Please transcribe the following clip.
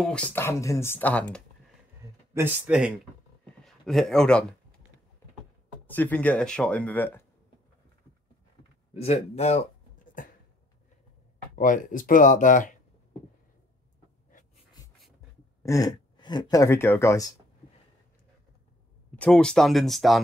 Tall standing stand. This thing. Hold on. See if we can get a shot in with it. Is it? No. Right, let's put that there. There we go, guys. Tall standing stand.